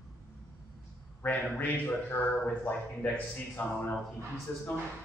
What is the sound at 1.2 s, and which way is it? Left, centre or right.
A man's voice, left.